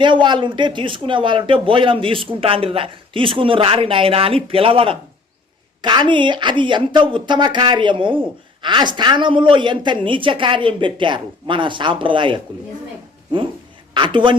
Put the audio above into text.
వాళ్ళుంటే తీసుకునే వాళ్ళుంటే భోజనం తీసుకుంటాండి, తీసుకుందు రారి నాయనా అని పిలవడం. కానీ అది ఎంత ఉత్తమ కార్యము, ఆ స్థానములో ఎంత నీచ కార్యం పెట్టారు మన సాంప్రదాయకులు. అటువంటి.